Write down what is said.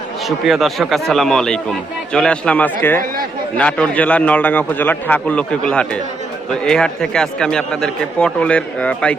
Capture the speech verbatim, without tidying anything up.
সুপ্রিয় দর্শক, আসসালামু আলাইকুম। চলে আসলাম আজকে নাটোর জেলার নলডাঙ্গা উপজেলার ঠাকুর লক্ষ্মীকুল হাটে। তো এই হাট থেকে আজকে আমি আপনাদেরকে পটলের পাইকারি।